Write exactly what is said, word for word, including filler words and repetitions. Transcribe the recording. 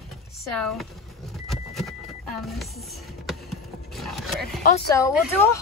So, um, this is awkward. Also, we'll do a